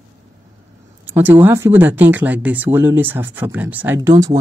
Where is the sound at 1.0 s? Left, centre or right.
Centre.